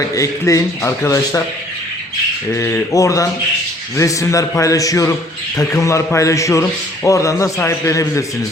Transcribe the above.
Ekleyin arkadaşlar. Oradan resimler paylaşıyorum, takımlar paylaşıyorum. Oradan da sahiplenebilirsiniz.